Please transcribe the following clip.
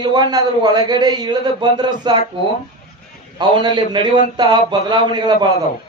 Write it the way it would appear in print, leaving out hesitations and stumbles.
ನಿಲ್ವಣ್ಣ ಅದ್ರ ಒಳಗಡೆ ಇಳಿದು ಬಂದ್ರ ಸಾಕು, ಅವನಲ್ಲಿ ನಡೆಯುವಂತಹ ಬದಲಾವಣೆಗಳ ಬಾಳದವು.